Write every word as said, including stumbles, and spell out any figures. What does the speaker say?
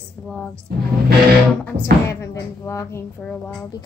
Vlogs back. Um, I'm sorry I haven't been vlogging for a while because.